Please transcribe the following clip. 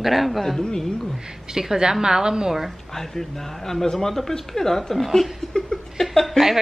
Gravar. É domingo. A gente tem que fazer a mala, amor. Ah, é verdade. Ah, mas a mala dá pra esperar também. Aí vai.